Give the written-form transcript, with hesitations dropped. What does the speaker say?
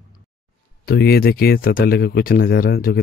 तो ये देखिए शौचालय का कुछ नज़ारा जो कि।